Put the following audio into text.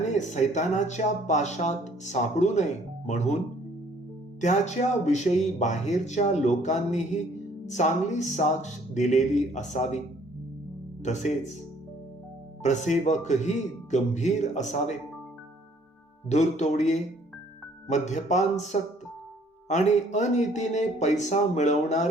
सैतानाच्या पाशात सापडू नये म्हणून त्याच्या विषयी बाहेरच्या लोकांनीही चांगली साक्ष दिलेली असावी. तसेच प्रसेवकही गंभीर असावेत. धूर्तोडिये, मद्यपानसक्त आणि अनीतीने पैसा मिळवणारे.